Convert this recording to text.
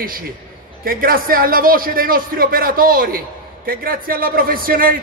Che grazie alla voce dei nostri operatori, che grazie alla professionalità.